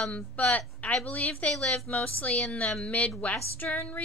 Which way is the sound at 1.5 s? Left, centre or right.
Centre.